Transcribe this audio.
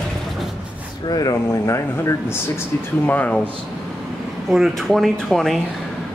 That's right, only 962 miles on a 2020.